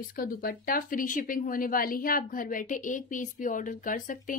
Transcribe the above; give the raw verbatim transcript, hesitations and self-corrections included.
इसका दुपट्टा। Free shipping होने वाली है, आप घर बैठे एक पीस भी ऑर्डर कर सकते हैं।